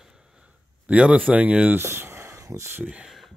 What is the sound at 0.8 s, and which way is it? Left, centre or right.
Speech, right.